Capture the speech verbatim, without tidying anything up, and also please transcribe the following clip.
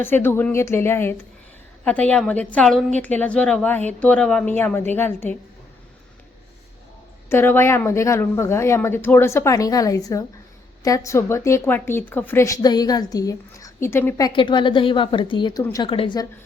असे धुवून घेतलेले आहेत. आता यामध्ये चाळून घेतलेला जो रवा आहे तो रवा मी यामध्ये घालते. तर रवा यामध्ये घालून बघा, यामध्ये थोडंसं पाणी घालायचं, त्याचसोबत एक वाटी इतकं फ्रेश दही घालतीये. इथे मी पॅकेटवालं दही वापरतीये. तुमच्याकडे जर